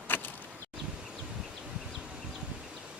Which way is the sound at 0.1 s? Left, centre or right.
Left.